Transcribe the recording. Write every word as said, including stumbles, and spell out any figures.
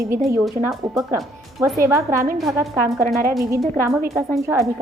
विविध योजना, उपक्रम व सेवा ग्रामीण भागात काम करणाऱ्या विविध ग्रामविकासांच्या अधिकारी.